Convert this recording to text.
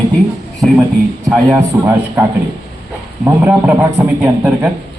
समिती श्रीमती छाया सुभाष काकडे. मुंब्रा प्रभाग समिती अंतर्गत.